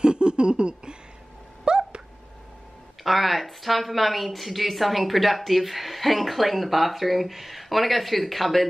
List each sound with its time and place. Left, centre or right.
0.0 s laughter: right
1.6 s a sound: right
3.0 s speech: centre